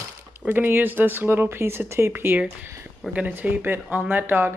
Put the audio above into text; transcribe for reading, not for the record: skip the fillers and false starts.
We're going to use this little piece of tape here. We're going to tape it on that dog.